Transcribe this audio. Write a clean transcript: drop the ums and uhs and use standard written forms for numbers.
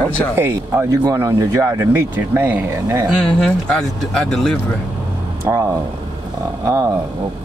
Okay. Oh, you're going on your job to meet this man here now. Mm-hmm. I deliver. Oh.